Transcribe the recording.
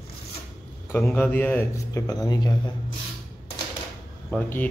कंघा दिया है, इस पर पता नहीं क्या है। बाकी।